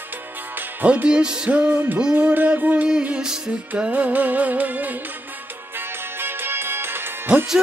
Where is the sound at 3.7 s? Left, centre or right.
Right.